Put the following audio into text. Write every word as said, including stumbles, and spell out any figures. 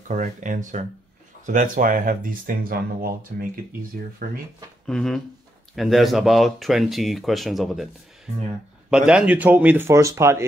Correct answer. So that's why I have these things on the wall to make it easier for me. Mm-hmm. And there's about twenty questions over there. Yeah. But then you told me the first part.